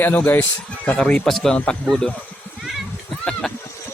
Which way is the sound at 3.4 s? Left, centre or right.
Centre.